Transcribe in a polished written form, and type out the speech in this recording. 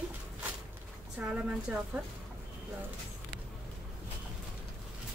చాలా మంచి offer. Blouse.